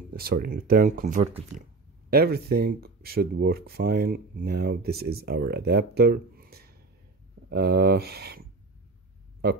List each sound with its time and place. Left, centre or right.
0.1 s speech: right